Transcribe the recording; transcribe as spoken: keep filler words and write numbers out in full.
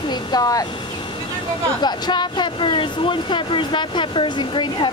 We've got we've got tri peppers, orange peppers, red peppers, and green peppers.